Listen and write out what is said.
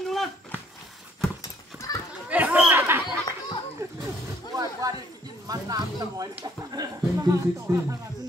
20-16.